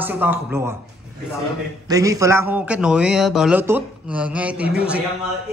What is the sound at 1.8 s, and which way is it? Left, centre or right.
Speech, centre.